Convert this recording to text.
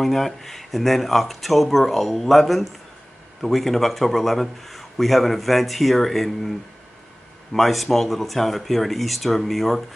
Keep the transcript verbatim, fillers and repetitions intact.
That. And then October eleventh, the weekend of October eleventh, we have an event here in my small little town up here in East Durham, New York.